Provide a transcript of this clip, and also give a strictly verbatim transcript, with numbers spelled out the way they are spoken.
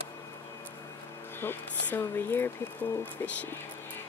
Boats over here, people fishing.